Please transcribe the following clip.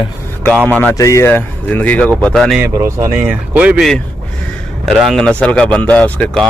काम आना चाहिए। ज़िंदगी का कोई पता नहीं है, भरोसा नहीं है, कोई भी रंग नस्ल का बंदा उसके काम।